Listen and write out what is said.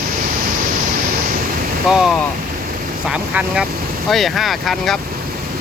ก็ 3 คันครับเอ้ย5 คันครับ